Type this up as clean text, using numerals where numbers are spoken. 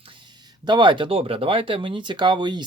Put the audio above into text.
Давайте, добре, давайте, мені цікаво.